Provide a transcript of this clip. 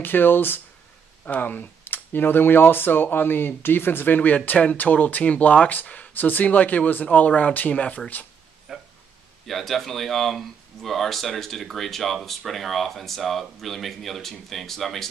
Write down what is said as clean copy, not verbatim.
Kills. Then we also, on the defensive end, we had 10 total team blocks. So it seemed like it was an all-around team effort. Yep. Yeah, definitely. Our setters did a great job of spreading our offense out, really making the other team think. So that makes